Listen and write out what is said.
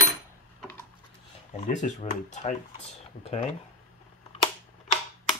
And this is really tight, okay?